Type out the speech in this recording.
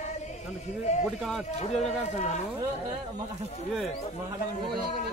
बोटी कहाँ, बोटी कहाँ छ? ए।